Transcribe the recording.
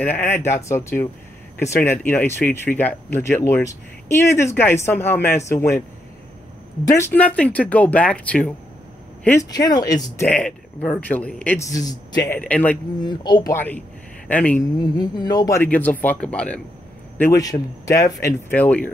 And I doubt so too, considering that, you know, H3H3 got legit lawyers. Even if this guy somehow managed to win, there's nothing to go back to. His channel is dead, virtually. It's just dead. And, like, nobody, I mean, nobody gives a fuck about him. They wish him death and failure.